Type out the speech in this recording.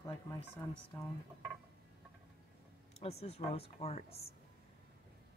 Like my sunstone. This is rose quartz.